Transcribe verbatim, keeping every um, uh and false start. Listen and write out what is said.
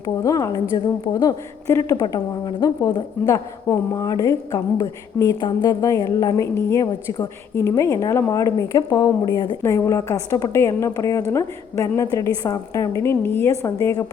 போதும், அலைஞ்சதும் போதும், திருட்டு பட்டம் வாங்கினதும் போதும். இந்தா உன் மாடு கம்பு, நீ தந்தது தான் எல்லாமே, நீயே வச்சுக்கோ. இனிமேல் என்னால் மாடு மேய்க்க போக முடியாது. நான் இவ்வளோ கஷ்டப்பட்டு என்ன பிரயோஜனம், வெண்ணெய் திருடி சாப்பிட்டேன் அப்படின்னு நீயே சந்தேகப்ப.